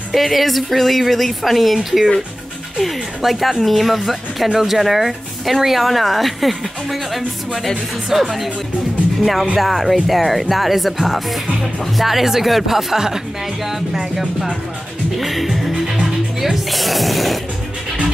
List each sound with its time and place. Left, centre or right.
0.1 s speech: centre
3.2 s speech: centre